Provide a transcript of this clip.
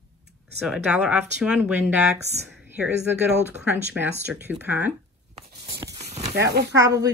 So $1 off 2 on Windex. Here is the good old Crunchmaster coupon. That will probably